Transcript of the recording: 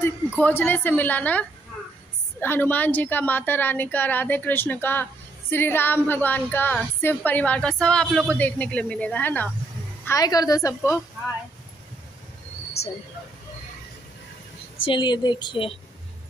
खोजने से मिला ना, हनुमान जी का, माता रानी का, राधे कृष्ण का, श्री राम भगवान का, शिव परिवार का, सब आप लोग को देखने के लिए मिलेगा, है ना। हाय कर दो सबको। हाय। चलिए देखिए।